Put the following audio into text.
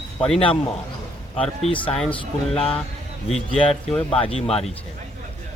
પરિણામમાં અર્પી સાયન્સ સ્કૂલના વિદ્યાર્થીઓએ બાજી મારી છે.